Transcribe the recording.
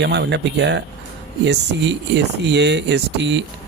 விண்ணப்பிக்க SC, SCA, ST.